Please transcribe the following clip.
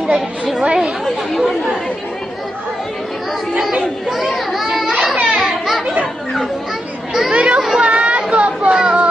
Pero Juaco, po.